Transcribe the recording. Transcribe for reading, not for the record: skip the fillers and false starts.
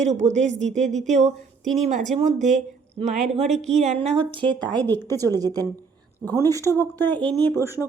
উপদেশ দিতে দিতেও তিনি মাঝে মধ্যে মায়ের ঘরে কী রান্না হচ্ছে তাই দেখতে চলে যেতেন। ঘনিষ্ঠ ভক্তরা এ নিয়ে প্রশ্ন।